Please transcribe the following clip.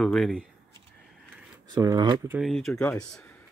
Really. So I hope you enjoy, guys.